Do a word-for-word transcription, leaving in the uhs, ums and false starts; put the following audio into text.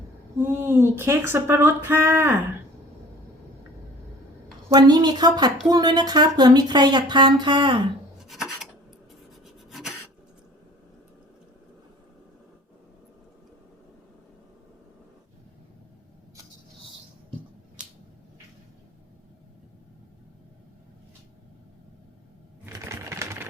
นี่เค้กสับปะรดค่ะ วันนี้มีข้าวผัดกุ้งด้วยนะคะเผื่อมีใครอยากทานค่ะ